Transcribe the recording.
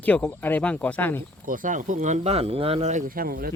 เกี่ยวกับอะไรบ้างก่อสร้างนี่ ก่อสร้างพวกงานบ้านงานอะไรก็ช่างแล้ว